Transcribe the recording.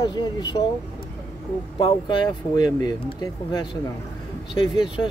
De sol, o pau cai a folha mesmo, não tem conversa não. Você vê só.